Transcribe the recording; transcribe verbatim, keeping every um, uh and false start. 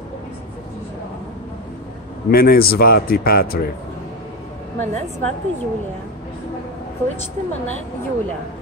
Мене звати Патрік. Мене звати Юлія. Кличте мене Юля.